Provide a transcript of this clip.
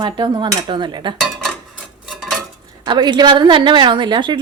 മാറ്റമൊന്നും വന്നിട്ടൊന്നുമില്ല കേട്ടോ. അപ്പോൾ ഇഡ്ഡലി പാത്രം തന്നെ വേണമെന്നില്ല, പക്ഷേ.